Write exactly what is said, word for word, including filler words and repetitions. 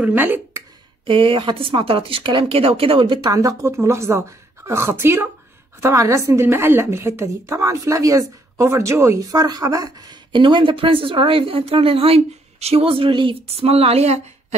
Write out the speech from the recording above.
الملك، آه، هتسمع طراطيش كلام كده وكده، والبت عندها قوة ملاحظة خطيرة. طبعا راسندل مقلق من الحتة دي. طبعا Flavia's overjoy، فرحه بقى ان when the princess arrived at Tarlenheim she was relieved، اسم الله عليها.